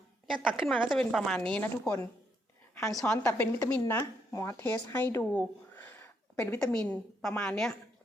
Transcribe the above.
เนี่ยตักขึ้นมาก็จะเป็นประมาณนี้นะทุกคน หางช้อนแต่เป็นวิตามินนะ หมอ test ให้ดู เป็นวิตามินประมาณเนี้ย